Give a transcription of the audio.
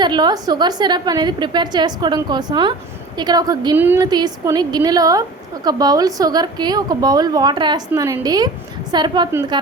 Sugar syrup అనేది prepare చేసుకోవడం కోసం ఇక్కడ ఒక గిన్నె తీసుకుని గిన్నెలో ఒక బౌల్ షుగర్కి ఒక బౌల్ వాటర్ వేస్తున్నానండి, సరిపోతుంది.